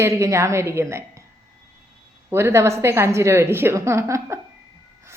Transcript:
ആയിരിക്കും ഞാൻ മേടിക്കുന്നത്. ഒരു ദിവസത്തേക്ക് 5 രൂപ മേടിക്കും.